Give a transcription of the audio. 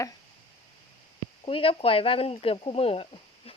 คุยกับข่อยว่ามันเกือบคู่มือ